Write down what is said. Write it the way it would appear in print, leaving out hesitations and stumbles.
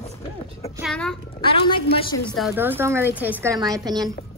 Hannah, I don't like mushrooms though. Those don't really taste good in my opinion.